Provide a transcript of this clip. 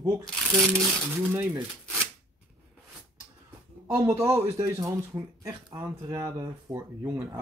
Box training, you name it. Al met al is deze handschoen echt aan te raden voor jong en oud.